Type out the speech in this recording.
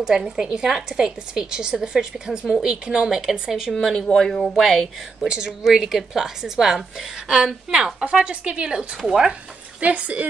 Anything, you can activate this feature so the fridge becomes more economic and saves you money while you're away, which is a really good plus as well. Now, if I just give you a little tour, this is